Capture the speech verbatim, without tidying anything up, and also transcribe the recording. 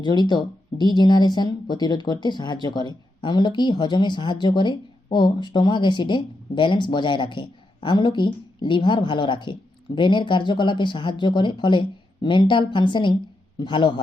জড়িত ডিজেনারেশন প্রতিরোধ করতে সাহায্য করে। আমলকি হজমে সাহায্য করে ও স্টোমাক অ্যাসিডে ব্যালেন্স বজায় রাখে। আমলকি লিভার ভালো রাখে, ব্রেনের কার্যকলাপে সাহায্য করে, ফলে মেন্টাল ফাংশনিং ভালো হয়।